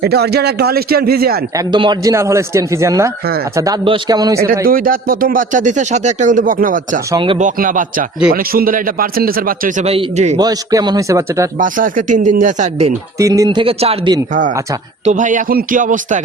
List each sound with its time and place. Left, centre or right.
0.0 s speech: right
1.5 s a man's voice: centre
4.6 s speech: right
7.1 s speech: right
7.4 s speech: right
10.3 s a man's voice: centre
11.6 s speech: right
13.1 s a man's voice: centre
15.0 s speech: right